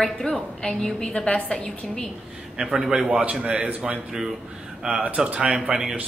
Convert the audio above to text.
Break through and you be the best that you can be. And for anybody watching that is going through a tough time finding